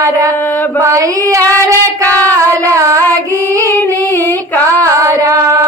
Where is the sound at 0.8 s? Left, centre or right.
Right.